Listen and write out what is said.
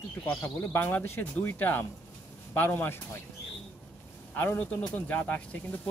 একটু কথা বলি, বাংলাদেশে দুইটা আম 12 মাস হয়, আরও নতুন নতুন জাত আসছে, কিন্তু।